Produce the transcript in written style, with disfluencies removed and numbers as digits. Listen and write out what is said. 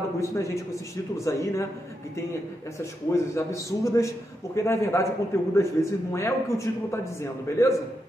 Com isso, né, gente, com esses títulos aí, né, que tem essas coisas absurdas, porque na verdade o conteúdo às vezes não é o que o título está dizendo, beleza?